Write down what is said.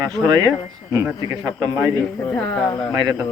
সরাইয়ে ওখান থেকে সাপটা মাইরে মাইরে।